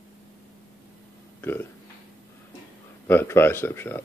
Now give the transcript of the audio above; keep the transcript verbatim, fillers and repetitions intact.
Good. About a tricep shot.